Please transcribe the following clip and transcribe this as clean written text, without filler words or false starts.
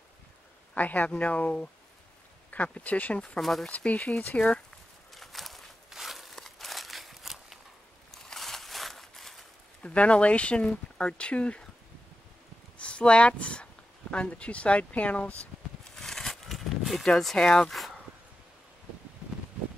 I have no competition from other species here. The ventilation are two slats on the two side panels. It does have